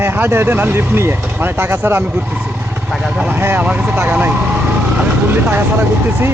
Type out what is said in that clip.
হ্যাঁ, হাঁটে হেঁটে না, লিফট নিয়ে, মানে টাকা ছাড়া আমি ঘুরতেছি। টাকা ছাড়া? হ্যাঁ, আমার কাছে টাকা নাই, আমি ফুললি টাকা ছাড়া ঘুরতেছি।